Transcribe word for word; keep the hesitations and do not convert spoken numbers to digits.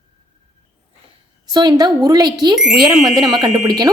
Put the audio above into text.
So இந்த உருளைக்கு உயரம் வந்து நம்ம கண்டுபிடிக்கணும்.